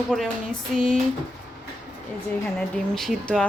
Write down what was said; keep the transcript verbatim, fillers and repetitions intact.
করেও নিছি। এই যে এখানে ডিম সিদ্ধ।